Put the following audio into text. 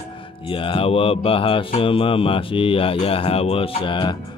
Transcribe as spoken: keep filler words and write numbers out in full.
Yahweh Bahasham Mashiach Yahweh Shai.